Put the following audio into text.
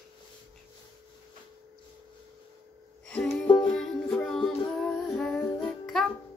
Hanging from a helicopter.